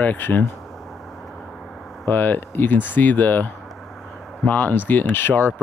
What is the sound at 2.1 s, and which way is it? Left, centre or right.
Speech, left.